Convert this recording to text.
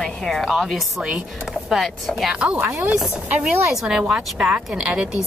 My hair, obviously, but yeah. Oh, I realize when I watch back and edit these